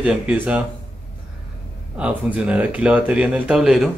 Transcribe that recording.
Ya empieza a funcionar aquí la batería en el tablero.